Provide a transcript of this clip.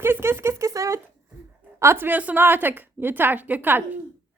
Kes kes kes kes, evet. Atmıyorsun artık. Yeter Gökalp.